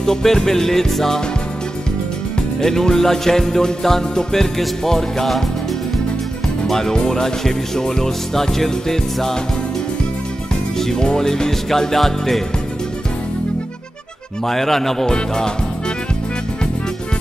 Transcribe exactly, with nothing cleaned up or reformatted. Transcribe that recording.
Per bellezza e nulla accendo intanto perché sporca, ma allora c'evi solo sta certezza, si volevi scaldate, ma era una volta.